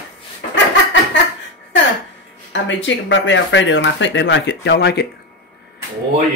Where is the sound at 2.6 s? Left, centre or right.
Left.